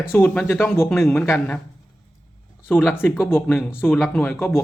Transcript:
สูตรมันจะต้องบวก1เหมือนกันครับ สูตรหลัก10ก็บวก1สูตรหลักหน่วยก็บวก